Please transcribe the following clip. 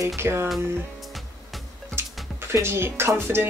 Pretty confident.